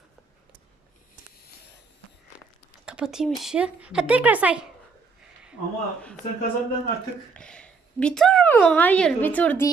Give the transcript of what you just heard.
Kapatayım ışığı. Hadi tekrar say. Ama sen kazandın artık. Bir tur mu? Hayır, bir tur değil.